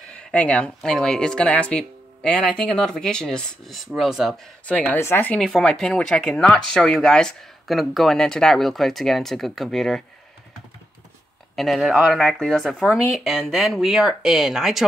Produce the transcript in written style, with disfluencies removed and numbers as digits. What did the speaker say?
Hang on. Anyway, it's gonna ask me, and I think a notification just rose up. So hang on, it's asking me for my PIN, which I cannot show you guys. I'm gonna go and enter that real quick to get into the computer. And then it automatically does it for me, and then we are in. I chose.